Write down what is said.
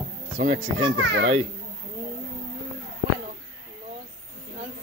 Son exigentes por ahí. Bueno, no han